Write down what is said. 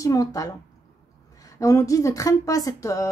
Sentimental. Et on nous dit ne traîne pas cette